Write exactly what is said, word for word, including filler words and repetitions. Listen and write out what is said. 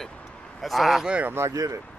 That's the whole thing. I'm not getting it.